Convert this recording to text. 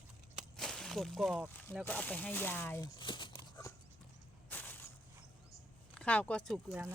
กกอกแล้วก็เอาไปให้ยาย ข้าวก็สุกแล้วนะ